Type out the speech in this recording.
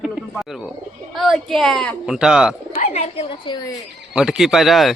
করবো। কোনটা? ওটা কি পায়রা?